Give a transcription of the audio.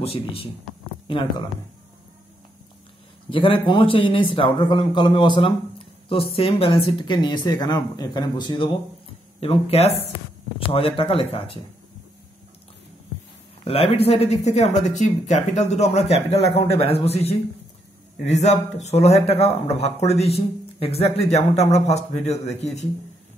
বসিয়ে দিয়েছি ইনার কলামে। যেখানে কোনো চেঞ্জ নেই সেটা আউটার কলামে বসালাম। তো সেম ব্যালেন্স শিটকে নিয়ে এসে এখানে বসিয়ে দেবো এবং ক্যাশ 6,000 টাকা লেখা আছে। লাইবিলিটি সাইডের দিক থেকে আমরা দেখছি ক্যাপিটাল দুটো আমরা ক্যাপিটাল অ্যাকাউন্টে ব্যালেন্স বসিয়েছি, রিজার্ভ 16,000 টাকা আমরা ভাগ করে দিয়েছি, এক্স্যাক্টলি যেমনটা আমরা ফার্স্ট ভিডিওতে দেখিয়েছি।